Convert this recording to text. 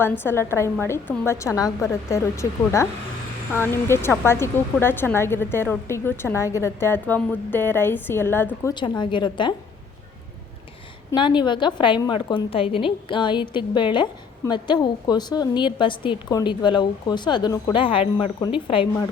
ಒಂದು ಸಲ ಟ್ರೈ ಮಾಡಿ, ತುಂಬ ಚೆನ್ನಾಗಿ ಬರುತ್ತೆ ರುಚಿ ಕೂಡ. ನಿಮಗೆ ಚಪಾತಿಗೂ ಕೂಡ ಚೆನ್ನಾಗಿರುತ್ತೆ, ರೊಟ್ಟಿಗೂ ಚೆನ್ನಾಗಿರುತ್ತೆ, ಅಥವಾ ಮುದ್ದೆ, ರೈಸ್ ಎಲ್ಲದಕ್ಕೂ ಚೆನ್ನಾಗಿರುತ್ತೆ. ನಾನಿವಾಗ ಫ್ರೈ ಮಾಡ್ಕೊತಾ ಇದ್ದೀನಿ. ಬೇಳೆ ಮತ್ತು ಹೂಕೋಸು, ನೀರು ಬಸ್ತಿ ಇಟ್ಕೊಂಡಿದ್ವಲ್ಲ ಹೂಕೋಸು, ಅದನ್ನು ಕೂಡ ಆ್ಯಡ್ ಮಾಡ್ಕೊಂಡು ಫ್ರೈ.